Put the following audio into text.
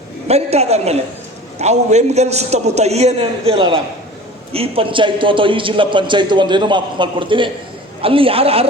Merit ಆಧಾರ ಮೇಲೆ ನಾವು ವೇಮಗಲ್ ಸುತ್ತಮುತ್ತ ಏನೇನಿದೆಯಲ್ಲ, ಈ ಪಂಚಾಯತು ಅಥವಾ ಈ ಜಿಲ್ಲಾ ಪಂಚಾಯತು ಒಂದೇನು ಮಾಡ್ಕೊಡ್ತೀವಿ. ಅಲ್ಲಿ ಯಾರು.